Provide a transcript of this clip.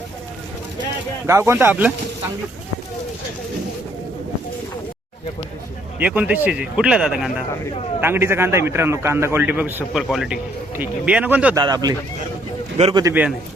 गाव कोणतं आपलं? 2900चे. कुठला दादा कांदा? तांगडीचा कांदा आहे मित्रांनो. कांदा क्वालिटी बघ, सुपर क्वालिटी. ठीक आहे. बियाणं कोणतं होतं दादा आपले? घरगुती बियाणे.